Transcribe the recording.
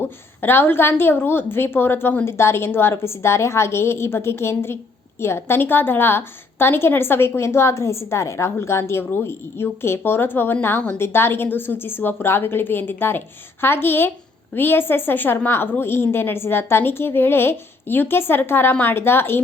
ರಾಹುಲ್ ಗಾಂಧಿ ಅವರು ದ್ವಿಪೌರತ್ವ ಹೊಂದಿದ್ದಾರೆ ಎಂದು ಆರೋಪಿಸಿದ್ದಾರೆ. ಹಾಗೆಯೇ ಈ ಬಗ್ಗೆ ಕೇಂದ್ರೀಯ ತನಿಖಾ ದಳ ತನಿಖೆ ನಡೆಸಬೇಕು ಎಂದು ಆಗ್ರಹಿಸಿದ್ದಾರೆ. ರಾಹುಲ್ ಗಾಂಧಿ ಅವರು ಯುಕೆ ಪೌರತ್ವವನ್ನು ಹೊಂದಿದ್ದಾರೆ ಎಂದು ಸೂಚಿಸುವ ಪುರಾವೆಗಳಿವೆ ಎಂದಿದ್ದಾರೆ. ಹಾಗೆಯೇ ವಿಎಸ್ಎಸ್ ಶರ್ಮಾ ಅವರು ಈ ಹಿಂದೆ ನಡೆಸಿದ ತನಿಖೆ ವೇಳೆ ಯುಕೆ ಸರ್ಕಾರ ಮಾಡಿದ.